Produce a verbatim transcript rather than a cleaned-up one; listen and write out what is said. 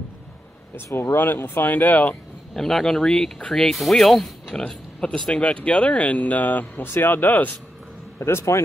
Guess we'll run it and we'll find out. I'm not gonna recreate the wheel. I'm gonna put this thing back together and uh, we'll see how it does. At this point,